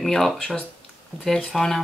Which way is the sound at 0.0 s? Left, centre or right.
Centre.